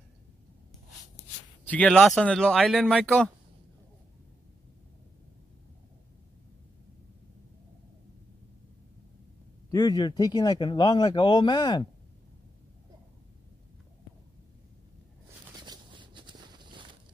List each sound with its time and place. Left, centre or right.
1.7 s speech: centre
9.7 s speech: centre
15.5 s a sound: centre